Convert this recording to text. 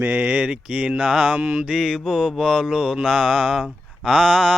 মেয়ের কি নাম দিব বলো না।